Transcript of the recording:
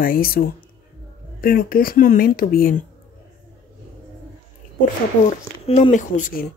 Eso, pero que es momento bien. Por favor, no me juzguen.